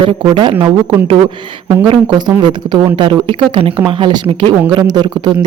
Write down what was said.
కూడా నవ్వుకుంటూ ఉంగరం కోసం వెతుకుతూ ఉంటారు. ఇక కనక మహాలక్ష్మికి ఉంగరం దొరుకుతుంది.